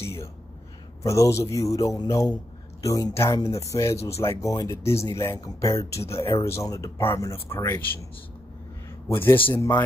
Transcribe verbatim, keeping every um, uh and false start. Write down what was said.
For those of you who don't know, doing time in the feds was like going to Disneyland compared to the Arizona Department of Corrections. With this in mind,